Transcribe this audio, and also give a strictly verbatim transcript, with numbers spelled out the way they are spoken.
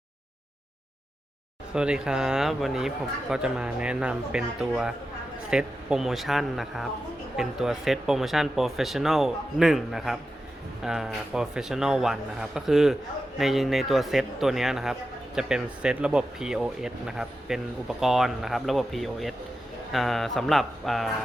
สวัสดีครับ วันนี้ผมก็จะมาแนะนำเป็นตัวเซตโปรโมชั่นนะครับ เป็นตัวเซตโปรโมชั่น Professional หนึ่ง นะครับอ่า Professional หนึ่ง นะครับ ก็คือในในตัวเซตตัวเนี้ยนะครับ จะเป็นเซตระบบ POS นะครับ เป็นอุปกรณ์นะครับ ระบบ POS อ่าสำหรับอ่า